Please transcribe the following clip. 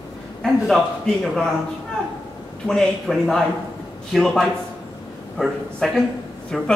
Ended up being around 28, 29 kilobytes per second throughput.